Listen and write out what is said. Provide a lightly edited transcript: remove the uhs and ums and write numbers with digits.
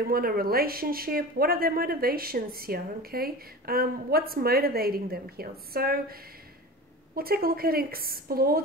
Want a relationship? What are their motivations here, okay? What's motivating them here? So we'll take a look at and explore.